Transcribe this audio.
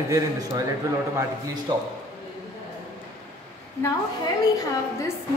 There in the soil, it will automatically stop. Now here we have this.